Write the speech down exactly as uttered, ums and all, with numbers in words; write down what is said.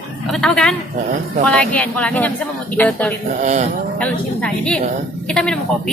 Kamu tahu kan? Heeh, Kolagen, kolagen yang bisa memutihkan kulit. Heeh. Kalau cinta. Jadi kita minum kopi.